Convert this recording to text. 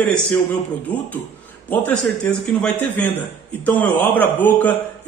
Oferecer o meu produto, pode ter certeza que não vai ter venda. Então eu abro a boca,